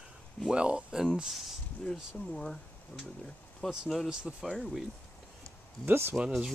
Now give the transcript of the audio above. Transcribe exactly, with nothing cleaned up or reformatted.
Well, and there's some more over there. Plus, notice the fireweed. This one is